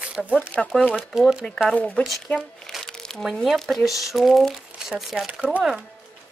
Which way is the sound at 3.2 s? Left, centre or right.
Centre.